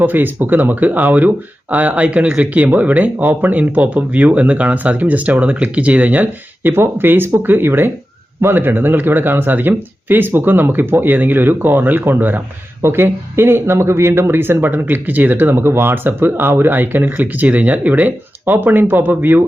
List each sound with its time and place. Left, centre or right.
0.0 s speech: right
6.7 s speech: right
12.8 s speech: right